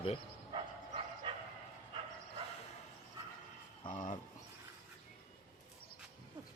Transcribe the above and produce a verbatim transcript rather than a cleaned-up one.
আর।